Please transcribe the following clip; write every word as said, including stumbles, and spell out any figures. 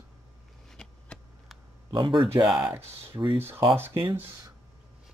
Lumberjacks, Rhys Hoskins.